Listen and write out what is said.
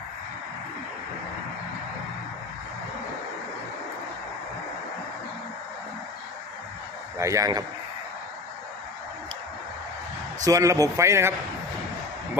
หลายอย่างครับ ส่วนระบบไฟนะครับ